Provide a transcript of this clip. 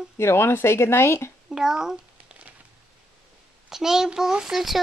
You don't want to say goodnight? No. Can I both?